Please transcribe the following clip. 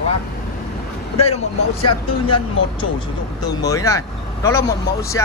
Đây là một mẫu xe tư nhân một chủ sử dụng từ mới này. Đó là một mẫu xe.